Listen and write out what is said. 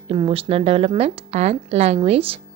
Emotional development and language.